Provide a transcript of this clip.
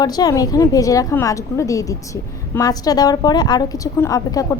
পর্যায়ে আমি এখানে ভেজে রাখা মাছগুলো দিয়ে দিচ্ছি। মাছটা দেওয়ার পরে আরও কিছুক্ষণ অপেক্ষা করতে।